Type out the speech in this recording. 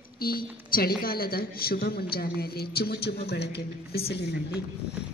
ಈ ಚಳಿಗಾಲದ ಶುಭ ಮುಂಜಾನೆಯಲ್ಲಿ, ಚುಮು ಚುಮು ಬೆಳಕಿನ ಬಿಸಿಲಿನಲ್ಲಿ.